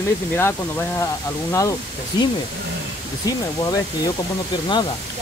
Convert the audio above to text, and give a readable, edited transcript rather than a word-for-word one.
Me dice, mira, cuando vayas a algún lado, decime, decime, vos sabés que yo como no pierdo nada.